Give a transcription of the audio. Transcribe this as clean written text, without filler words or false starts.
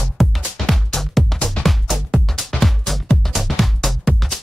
(no speech)